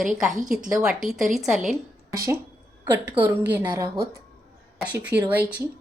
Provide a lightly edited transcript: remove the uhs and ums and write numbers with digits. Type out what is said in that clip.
काही घेतलं वाटी तरी चालेल. असे कट करून घेणार आहोत. अशी फिरवायची.